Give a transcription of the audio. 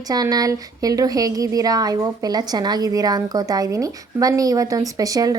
Channel. ಎಲ್ಲರೂ ಹೇಗಿದ್ದೀರಾ? I hope ಎಲ್ಲ ಚೆನ್ನಾಗಿದ್ದೀರಾ ಅನ್ಕೋತಾ ಇದ್ದೀನಿ. ಬನ್ನಿ, ಇವತ್ತೊಂದು ಸ್ಪೆಷಲ್.